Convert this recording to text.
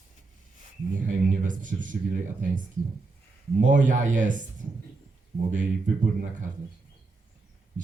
Niechaj mnie wesprze przywilej ateński. Moja jest! Mogę jej wybór nakazać.